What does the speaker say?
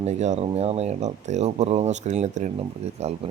இன்றைக்கி அருமையான இடம். தேவைப்படுறவங்க ஸ்க்ரீனில் தெரியுற நம்பருக்கு கால் பண்ணி.